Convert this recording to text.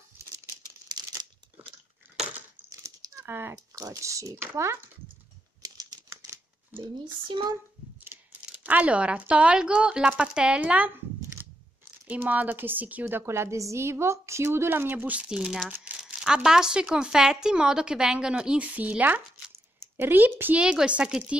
Eccoci qua. Benissimo. Allora, tolgo la patella in modo che si chiuda con l'adesivo, chiudo la mia bustina, abbasso i confetti in modo che vengano in fila, ripiego il sacchettino.